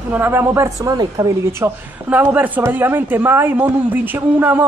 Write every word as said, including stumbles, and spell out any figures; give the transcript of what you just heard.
Non avevamo perso, ma non è i capelli che ho, non avevamo perso praticamente mai, mo non vince una volta.